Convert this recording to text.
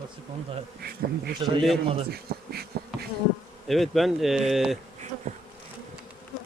Nasip onu da bu sefer yanmadı. Evet, ben.